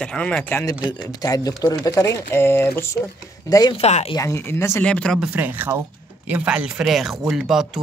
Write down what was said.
الحمام هتلاقي عند بتاع الدكتور البيطري. بصوا ده ينفع يعني الناس اللي هي بتربي فراخ اهو، ينفع للفراخ والبط.